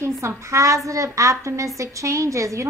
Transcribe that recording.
Some positive, optimistic changes. You